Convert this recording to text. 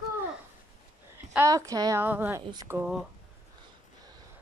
Okay, I'll let you score.